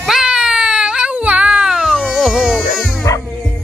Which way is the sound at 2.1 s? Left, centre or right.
Centre.